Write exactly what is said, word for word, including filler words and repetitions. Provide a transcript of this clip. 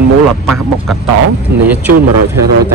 មូលអត់ប៉ះបុកកតងធានាជូនមួយរយភាគរយ។